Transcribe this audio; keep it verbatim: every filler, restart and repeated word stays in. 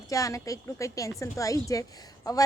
અને કંઈકનું કંઈક ટેન્શન તો આવી જ જાય. હવે.